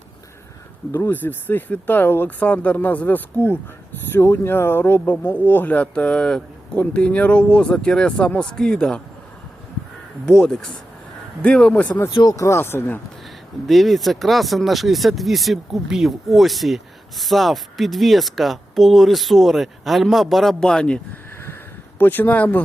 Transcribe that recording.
Друзі, всіх вітаю, Олександр на зв'язку. Сьогодні робимо огляд контейнеровоза-самоскида Бодекс. Дивимося на цього красення. Дивіться, красень на 68 кубів, осі, САФ, підвіска, полуресори, гальма барабані. Починаємо.